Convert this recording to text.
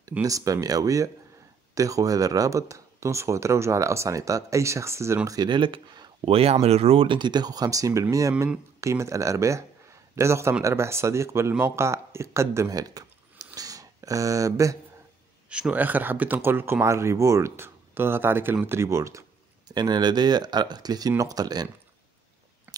النسبة المئوية. تاخو هذا الرابط تنسخه وتروجه على أوسع نطاق، أي شخص يسجل من خلالك ويعمل ال role أنت تاخو 50% من قيمة الأرباح، لا تأخذ من أرباح الصديق بل الموقع يقدمها لك. به شنو آخر حبيت نقول لكم على ال reward؟ تضغط على كلمة reward. أنا لدي 30 نقطة الآن.